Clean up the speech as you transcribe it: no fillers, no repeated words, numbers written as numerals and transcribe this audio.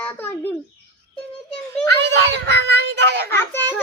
তোমার দিম। আমি ধরে পাম, আমি ধরে পাম। আচ্ছা।